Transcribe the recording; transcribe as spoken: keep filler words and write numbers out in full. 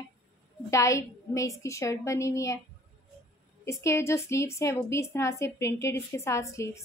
Die में इसकी shirt बनी हुई है। इसके जो स्लीव्स हैं वो भी इस तरह से प्रिंटेड इसके साथ स्लीव्स।